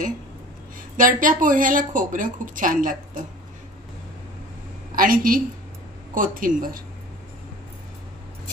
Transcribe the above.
दडप्या पोह्याला खोबरं खूप छान लागतं. आणि ही कोथिंबर.